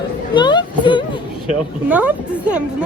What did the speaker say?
Ne yaptın? Bir şey yapmadım. Ne yaptın sen buna?